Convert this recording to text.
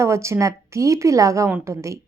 వచ్చిన తీపిలాగా ఉంటుంది.